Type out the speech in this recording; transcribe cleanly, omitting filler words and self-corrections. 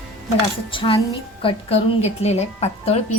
बघा, असं छान मी कट करून घेतलेलं आहे, पातळ पीस.